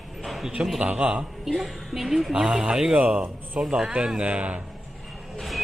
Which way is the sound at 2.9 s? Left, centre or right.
Right.